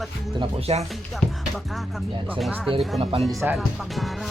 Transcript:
Ito na po siya. Yan, isang styrofoam na pandesal.